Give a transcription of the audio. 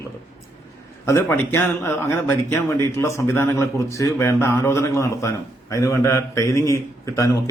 അത് പഠിക്കാൻ, അങ്ങനെ ഭരിക്കാൻ വേണ്ടിയിട്ടുള്ള സംവിധാനങ്ങളെക്കുറിച്ച് വേണ്ട ആലോചനകൾ നടത്താനും അതിന് വേണ്ട ട്രെയിനിങ് കിട്ടാനും ഒക്കെ.